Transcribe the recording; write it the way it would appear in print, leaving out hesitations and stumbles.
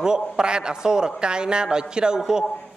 កប្រែតអសុរកាយណាដ៏ជ្រៅហួស។